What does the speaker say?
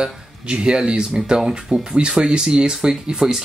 De realismo. Então, tipo, isso foi isso que